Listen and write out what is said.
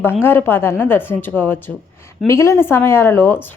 బంగారు పాదాలను దర్శించుకోవచ్చు. మిగిలిన సమయాలలో.